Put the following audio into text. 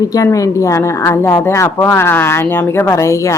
വേണ്ടിയാണ്, അല്ലാതെ. അപ്പോൾ അനാമിക പറയുകയാണ്.